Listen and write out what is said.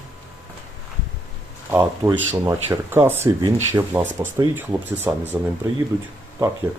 А той, що на Черкаси, він ще в нас постоїть, хлопці самі за ним приїдуть, так як.